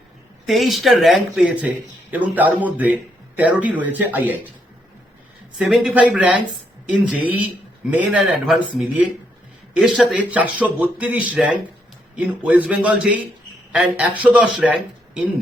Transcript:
23টা rank পেয়েছে এবং তার মধ্যে 13টি রয়েছে IIT. 75 ranks in JEE Main and Advance মিলিয়ে, এর সাথে 432 rank in West Bengal JEE and 110 rank in.